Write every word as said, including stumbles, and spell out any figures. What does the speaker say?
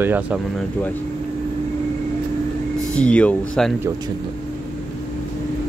一下三分钟之外，九三九全的。